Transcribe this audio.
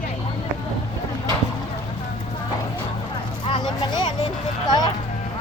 ลินมาเนี่ยลินลินเตอร์